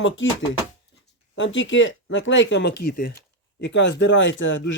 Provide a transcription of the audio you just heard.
Макіти. Там тільки наклейка Макіти, яка здирається дуже.